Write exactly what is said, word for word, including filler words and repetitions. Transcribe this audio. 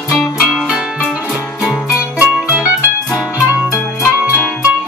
(no speech)